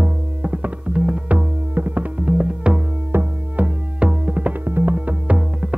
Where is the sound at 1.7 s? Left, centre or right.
Right.